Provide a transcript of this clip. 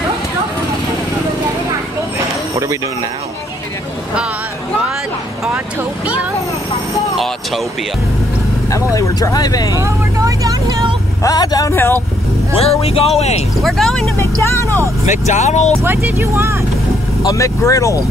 What are we doing now? Autopia? Autopia. Emily, we're driving. Oh, we're going downhill. Downhill. Where are we going? We're going to McDonald's. McDonald's? What did you want? A McGriddle.